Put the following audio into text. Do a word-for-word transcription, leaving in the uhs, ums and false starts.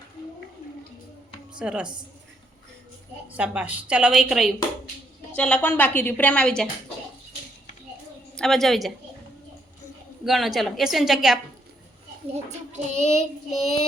સરસ, શાબાશ. ચલો, હવે એક રહ્યું. ચલો, કોણ બાકી રહ્યું? પ્રેમ, આવી જા. આ બાજુ આવી જા. ગણો, ચલો. યશવીન, જગ્યા આપ. એક, બે.